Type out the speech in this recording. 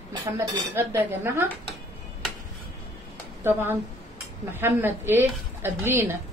محمد يتغدى يا جماعة. طبعا محمد إيه قبلينا.